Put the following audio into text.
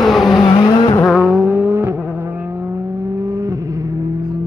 (no speech)